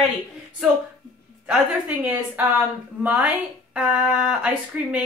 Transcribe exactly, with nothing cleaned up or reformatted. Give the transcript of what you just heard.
Ready. So, other thing is, um, my uh, ice cream maker.